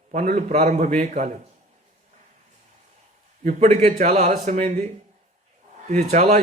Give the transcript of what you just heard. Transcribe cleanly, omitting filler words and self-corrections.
పనులు ప్రారంభమే కాలేదు. ఇప్పటికే చాలా ఆలస్యమైంది. ఇది చాలా.